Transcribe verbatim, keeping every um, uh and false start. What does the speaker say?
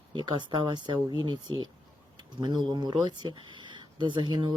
Яка сталася у Вінниці в минулому році, де загинуло.